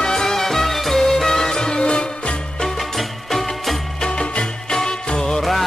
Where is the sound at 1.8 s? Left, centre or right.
Left.